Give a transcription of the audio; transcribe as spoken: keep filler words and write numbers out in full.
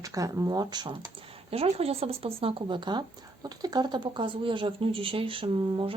Młodszą. Jeżeli chodzi o osoby spod znaku byka, no tutaj karta pokazuje, że w dniu dzisiejszym może